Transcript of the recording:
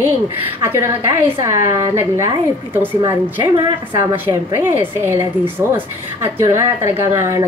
At yun na nga guys, nag-live itong si Maring Gemma kasama syempre si Ella Disos. At yun nga talaga nga.